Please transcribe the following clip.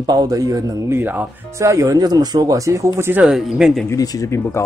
包的一个能力了啊。虽然有人就这么说过，其实胡服骑射的影片点击率其实并不高。